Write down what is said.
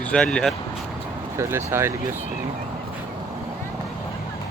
Güzel yer. Şöyle sahili göstereyim.